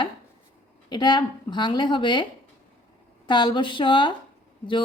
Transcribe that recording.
এটা ভাঙলে হবে তালবস্য যোগ।